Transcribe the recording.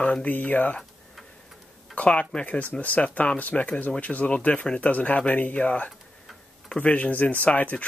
On the clock mechanism, the Seth Thomas mechanism, which is a little different. It doesn't have any provisions inside to